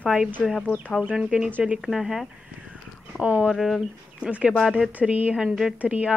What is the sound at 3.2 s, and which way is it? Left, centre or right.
Speech, right.